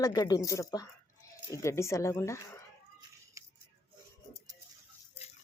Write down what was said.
గడ్డి ఉంది చూడప్ప, ఈ గడ్డి చల్లకుండా.